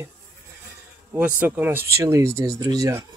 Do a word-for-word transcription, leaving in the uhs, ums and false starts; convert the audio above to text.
Вот столько у нас пчелы здесь, друзья.